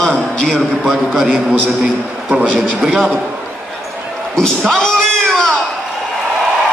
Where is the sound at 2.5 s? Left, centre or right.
Centre.